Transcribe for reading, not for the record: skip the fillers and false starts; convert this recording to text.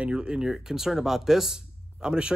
And you're concerned about this, I'm going to show